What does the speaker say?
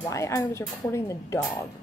Why I was recording the dog.